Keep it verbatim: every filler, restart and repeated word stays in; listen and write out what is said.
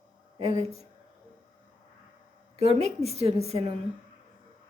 Evet. Görmek mi istiyordun sen onu?